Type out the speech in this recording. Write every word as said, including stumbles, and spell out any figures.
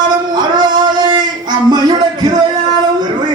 அருளாலை அம்மையுட கிருபையாலும்.